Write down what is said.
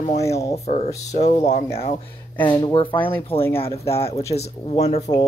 Turmoil for so long now, and we're finally pulling out of that, which is wonderful.